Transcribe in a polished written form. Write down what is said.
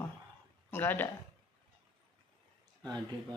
Nggak ada. Ada.